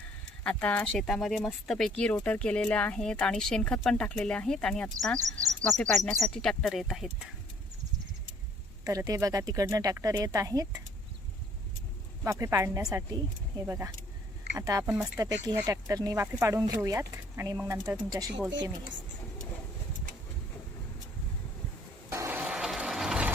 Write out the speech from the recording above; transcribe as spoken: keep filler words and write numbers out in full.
आता शेतामध्ये मस्तपैकी रोटर केलेले आहेत आणि शेणखत पण टाकलेले आहेत आणि आत्ता वाफे पाडण्यासाठी ट्रॅक्टर येत आहेत. तर ते बघा, तिकडनं ट्रॅक्टर येत आहेत वाफे पाडण्यासाठी. हे बघा, आता आपण मस्तपैकी ह्या ट्रॅक्टरने वाफे पाडून घेऊयात आणि मग नंतर तुमच्याशी बोलते मी.